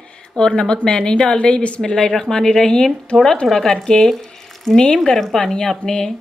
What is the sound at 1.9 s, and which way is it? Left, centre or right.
Speech, centre.